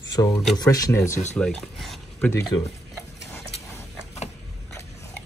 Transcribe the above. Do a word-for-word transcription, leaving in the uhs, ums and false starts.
So the freshness is like pretty good.